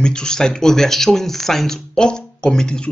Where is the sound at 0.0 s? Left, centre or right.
Centre.